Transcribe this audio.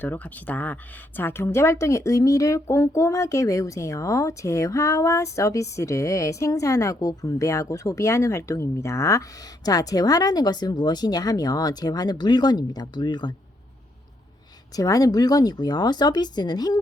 보도록 합시다. 자, 경제활동의 의미를 꼼꼼하게 외우세요. 재화와 서비스를 생산하고 분배하고 소비하는 활동입니다. 자, 재화라는 것은 무엇이냐 하면 재화는 물건입니다. 물건. 재화는 물건이고요. 서비스는